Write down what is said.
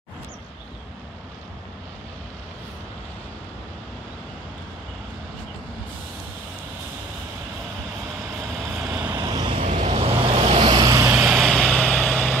(no speech)